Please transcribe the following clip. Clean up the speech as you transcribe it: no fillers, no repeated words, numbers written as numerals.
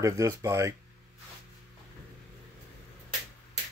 Of this bike.